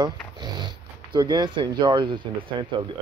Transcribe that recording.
So again, St. George is in the center of the